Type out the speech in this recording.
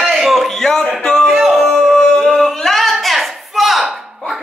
Toch, ja toch! Laat as fuck!